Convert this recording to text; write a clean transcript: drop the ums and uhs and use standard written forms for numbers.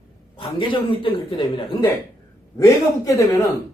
관계정리 때는 그렇게 됩니다. 근데 왜가 붙게 되면은